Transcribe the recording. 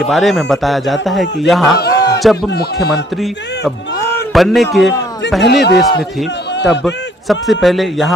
बारे में बताया जाता है कि यहाँ जब मुख्यमंत्री बनने के पहले रेस में थे तब सबसे पहले यहाँ।